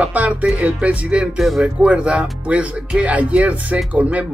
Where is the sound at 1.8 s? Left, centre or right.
Right.